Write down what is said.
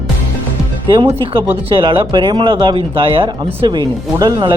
தேமுதிக பொதுச் செயலாளர் பிரேமலதாவின் தாயார் அம்சவேணி உடல் நல